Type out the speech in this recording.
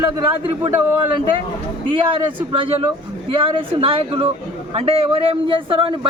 రాత్రిపూట పోవాలంటే టీఆర్ఎస్ ప్రజలు, టీఆర్ఎస్ నాయకులు అంటే ఎవరేం చేస్తారో అని.